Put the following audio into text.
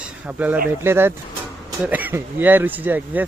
आपल्याला भेटलेत आहेत. तर ही आहे ऋषीची ॲक्सेस.